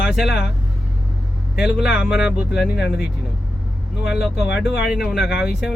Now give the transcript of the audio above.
భాషల తెలుగులో అమ్మనా బూతులని నన్ను తిట్టినావు. నువ్వు వాళ్ళు ఒక వర్డ్ వాడినావు, నాకు ఆ విషయం.